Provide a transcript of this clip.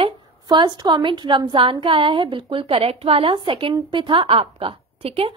First comment Ramzan का आया है, बिल्कुल करेक्ट वाला। सेकंड पे था आपका, ठीक है।